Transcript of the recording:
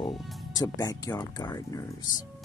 To backyard gardeners.